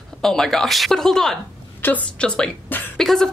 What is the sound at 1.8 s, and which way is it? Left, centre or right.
A woman's voice, centre.